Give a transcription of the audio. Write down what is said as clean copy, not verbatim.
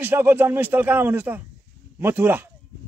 कृष्णको जन्मस्थल कहाँ भन्नुहोस् त? मथुरा।